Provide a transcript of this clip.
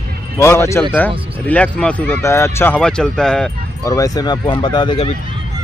बहुत हवा चलता है, रिलैक्स महसूस होता है, अच्छा हवा चलता है। और वैसे मैं आपको हम बता दें कि अभी।